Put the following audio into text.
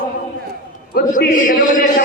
Gutti Telugu Desam.